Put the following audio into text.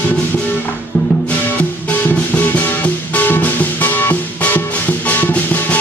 (no speech)